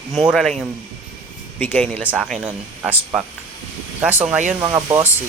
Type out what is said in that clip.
Mura lang yung bigay nila sa akin nun, ASPAC. Kaso ngayon mga bossing,